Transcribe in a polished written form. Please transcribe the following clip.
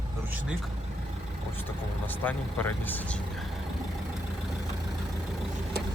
Ручник. Ось в такому у нас стані переднє сидіння.